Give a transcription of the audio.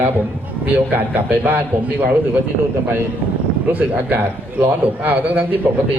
ผมมีโอกาสกลับไปบ้าน ผมมีความรู้สึกว่าที่นู่นทำไม รู้สึกอากาศร้อนอบอ้าวทั้งๆที่ปกติ